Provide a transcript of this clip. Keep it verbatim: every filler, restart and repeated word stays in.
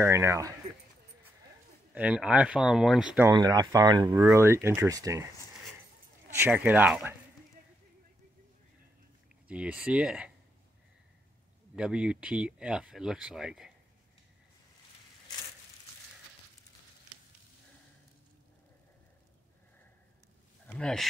Now. And I found one stone that I found really interesting. Check it out. Do you see it? W T F, it looks like. I'm not sure.